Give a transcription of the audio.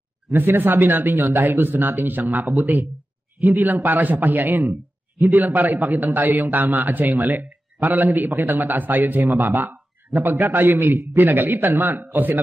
Na sinasabi natin yon dahil gusto natin siyang mapabuti. Hindi lang para siya pahiyain. Hindi lang para ipakitang tayo yung tama at siya yung mali. Para lang hindi ipakitang mataas tayo at siya yung mababa. Na pagka tayo may pinagalitan man o sinabi